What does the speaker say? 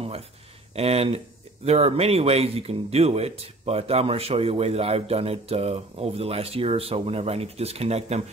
With. And there are many ways you can do it, but I'm going to show you a way that I've done it over the last year or so whenever I need to disconnect them.